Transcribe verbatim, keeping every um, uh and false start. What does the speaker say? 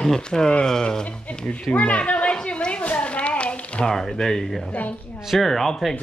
Uh, you're too much. We're not gonna let you leave without a bag. All right, there you go. Thank you, honey. Sure, I'll take